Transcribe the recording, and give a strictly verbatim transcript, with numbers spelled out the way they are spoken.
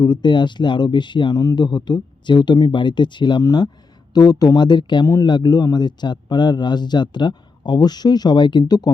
শুরুতে আসলে আরও বেশি আনন্দ হতো, যেহেতু আমি বাড়িতে ছিলাম না। তো তোমাদের কেমন লাগলো আমাদের চাঁদপাড়ার রাসযাত্রা অবশ্যই সবাই কিন্তু।